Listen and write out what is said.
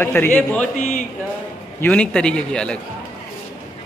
तरीके की, बहुत ही यूनिक तरीके की अलग।